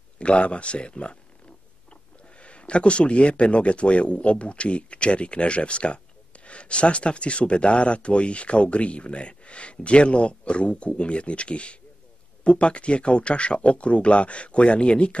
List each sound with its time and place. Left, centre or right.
0.2 s speech: left
2.3 s speech: left